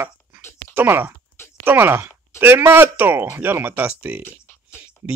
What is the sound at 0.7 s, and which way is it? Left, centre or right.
Speech, right.